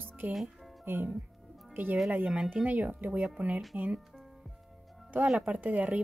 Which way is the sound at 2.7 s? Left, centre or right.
Right.